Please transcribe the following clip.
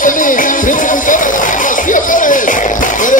Príncipe García Pérez.